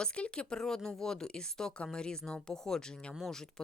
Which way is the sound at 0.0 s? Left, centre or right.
Left.